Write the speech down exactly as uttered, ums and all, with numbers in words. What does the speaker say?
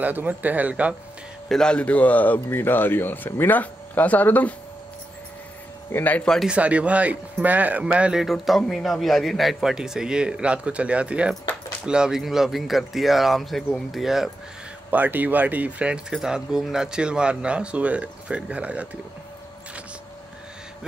तुम्हें तहलका। फिलहाल देखो मीना आ रही है वहाँ से। मीना कहाँ से आ रहे हो तुम? ये नाइट पार्टी से आ रही है भाई। मैं मैं लेट उठता हूँ, मीना भी आ रही है नाइट पार्टी से। ये रात को चले आती है, क्लबिंग व्लबिंग करती है, आराम से घूमती है, पार्टी वार्टी फ्रेंड्स के साथ घूमना, चिल मारना, सुबह फिर घर आ जाती है।